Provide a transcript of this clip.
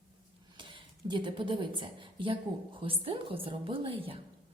Діти, подивіться, яку хустинку зробила я.